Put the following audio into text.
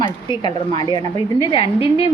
Multi colour മാലയാണ്. അപ്പോൾ ഇതിന്റെ രണ്ടിന്റെയും